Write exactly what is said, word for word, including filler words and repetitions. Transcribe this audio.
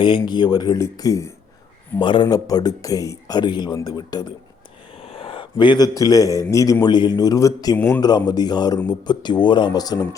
மயங்கியவர்களுக்கு மரணப்படுக்கை அருகில் வந்துவிட்டது. வேதத்திலே நீதிமொழிகள் இருபத்தி மூன்றாம் அதிகாரம் முப்பத்தி ஓராம் வசனம்.